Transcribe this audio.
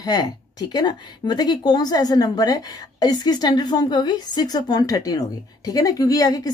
है, ठीक है ना। मतलब कि कौन सा ऐसा नंबर है, इसकी स्टैंडर्ड फॉर्म क्या होगी, 6/13 होगी, ठीक है ना, क्योंकि आगे।